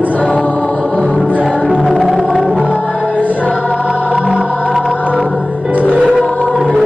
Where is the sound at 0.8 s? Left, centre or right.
Left.